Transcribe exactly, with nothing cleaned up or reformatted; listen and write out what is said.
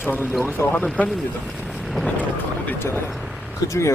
저는 여기서 하는 편입니다. 이쪽 두 군데 있잖아요. 그 중에.